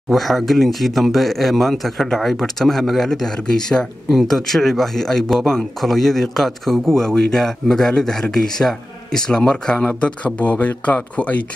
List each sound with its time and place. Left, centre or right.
0.1 s speech: centre